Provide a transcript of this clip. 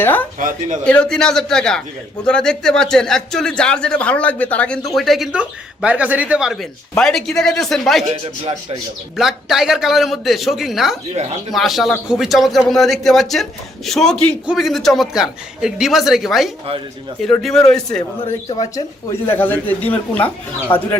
হ্যাঁ? হ্যাঁ, 3000। এটাও 3000 টাকা। জি ভাই। বন্ধুরা দেখতে পাচ্ছেন, অ্যাকচুয়ালি যার যেটা ভালো লাগবে তারা কিন্তু ওইটাই কিন্তু ভাইয়ের কাছে নিতে পারবেন। ভাই, এটা কি দেখাইতেছেন ভাই? এটা ব্ল্যাক টাইগার ভাই। ব্ল্যাক টাইগার কালারের মধ্যে শোকিং না? জি ভাই, 100%। মাশাআল্লাহ, খুবই চমৎকার। বন্ধুরা দেখতে পাচ্ছেন, শোকিং খুবই কিন্তু চমৎকার। এর ডিম আছে নাকি ভাই? হ্যাঁ, এটা ডিম আছে। এটা ডিমে রয়েছে বন্ধুরা দেখতে পাচ্ছেন, ওই যে দেখা যাচ্ছে ডিমের কোনা আর দুটা।